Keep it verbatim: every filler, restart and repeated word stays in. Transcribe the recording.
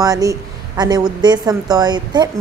అనే ఉద్దేశంతో అయితే.